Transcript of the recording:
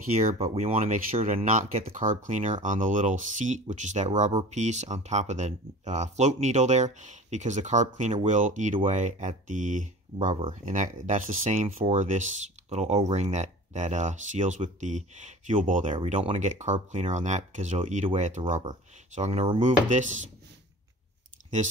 Here, but we want to make sure to not get the carb cleaner on the little seat, which is that rubber piece on top of the float needle there, because the carb cleaner will eat away at the rubber. And that's the same for this little O-ring that seals with the fuel bowl there. We don't want to get carb cleaner on that because it'll eat away at the rubber. So I'm going to remove this.